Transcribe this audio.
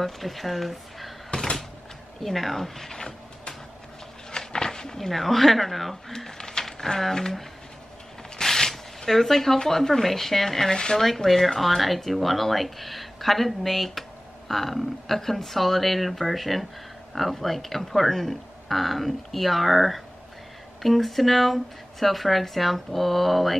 Because, you know, I don't know. It was like helpful information, and I feel like later on I do want to like kind of make a consolidated version of like important ER things to know. So for example, like